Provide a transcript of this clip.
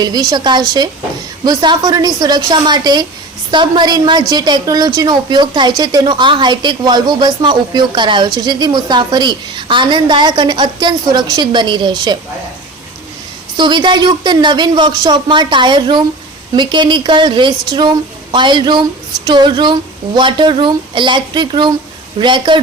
મેળવી શકાશે. મુસાફરોની સુરક્ષા માટે સબમરીનમાં જે ટેકનોલોજીનો ઉપયોગ થાય છે, તેનો આ હાઈટેક વોલ્વો બસમાં ઉપયોગ કરાયો છે, જેથી મુસાફરી આનંદદાયક અને અત્યંત સુરક્ષિત બની રહેશે. સુવિધાયુક્ત નવીન વર્કશોપમાં tyre room, mechanical rest room, oil room, store room, water room, electric room, record.